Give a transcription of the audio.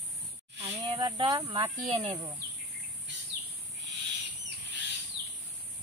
আমি এবারটা মাখিয়ে নেব।